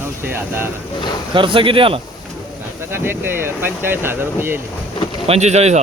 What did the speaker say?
900, 1000. खर्च किती आला? आता का एक 45,000 रुपये येईल. 45.